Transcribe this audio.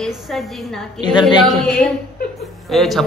सजना के इधर देख। ए।